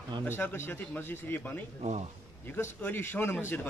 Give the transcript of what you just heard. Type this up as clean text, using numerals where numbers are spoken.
اَسہِ ہا گٔژھ ییٚتِچ مسجد شریٖف بَنٕنۍ۔ یہِ گٔژھ عٲلی شان مسجد۔